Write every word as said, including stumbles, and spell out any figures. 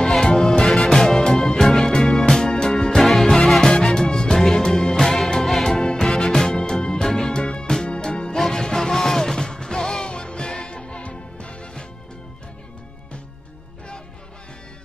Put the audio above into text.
Won't you come on, go with me?